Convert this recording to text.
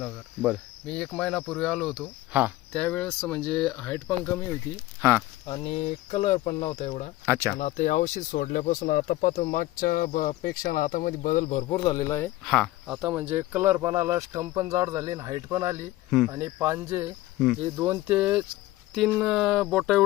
नगर. मी एक महिनापूर्वी आलो होतो. त्यावेळेस म्हणजे हाईट पण कमी होती आणि कलर पण नव्हता एवढा. आणि आता या औषध सोडल्यापासून आता पाहतो मागच्या पेक्षा ना आता मध्ये बदल भरपूर झालेला आहे. आता म्हणजे कलर पण आला, स्टंप पण जाड झाली आणि हाईट पण आली. आणि पानजे हे 2 ते 3 बोटा.